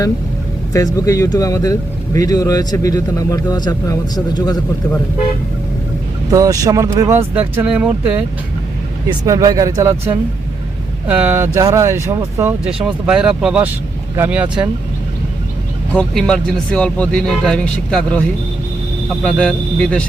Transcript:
ফেসবুকে, ইউটিউবে আমাদের ভিডিও রয়েছে, ভিডিওতে নাম্বার দেওয়া আছে, আপনারা আমাদের সাথে যোগাযোগ করতে পারেন। তো সম্মানিত ভিউয়ার্স, দেখছেন এই মুহূর্তে ইসমাইল ভাই গাড়ি চালাচ্ছেন। যারা যে সমস্ত ভাইরা প্রবাসগামী আছেন, খুব ইমার্জেন্সি অল্প দিনে ড্রাইভিং শিখতে আগ্রহী, আপনাদের বিদেশে।